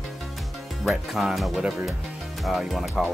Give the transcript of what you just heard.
retcon or whatever you want to call